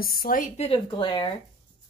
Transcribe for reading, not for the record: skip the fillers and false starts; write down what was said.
A slight bit of glare.